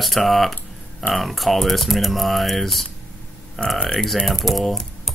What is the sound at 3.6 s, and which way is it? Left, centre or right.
Speech, left.